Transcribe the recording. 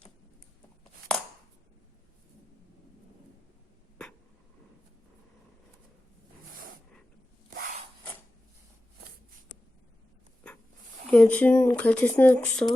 Görüntünün kalitesine kusura.